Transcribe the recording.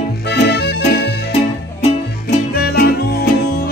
De la luna.